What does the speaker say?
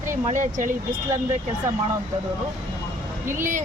ಮಳೆ, ಚಳಿ, ಬಿಸಿಲಂದ್ರೆ ಕೆಲಸ ಮಾಡೋವಂಥದ್ದು ಇಲ್ಲಿ.